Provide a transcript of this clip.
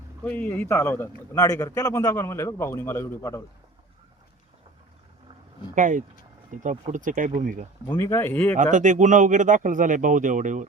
तो इथं आला होता नाडेकर, त्याला पण दाखवलं, म्हणलं बघ भाऊनी मला व्हिडिओ पाठवला. काय आता पुढचं काय भूमिका? भूमिका हे एक आता ते गुन्हा वगैरे दाखल झालाय भाऊ देवडेवर.